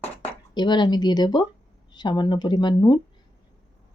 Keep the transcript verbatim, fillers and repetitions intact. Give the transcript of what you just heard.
এবার আমি দিয়ে দেব সামান্য পরিমাণ নুন।